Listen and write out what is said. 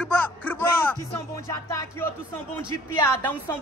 Tem uns que são bons de ataque, outros são bons de piada. Uns são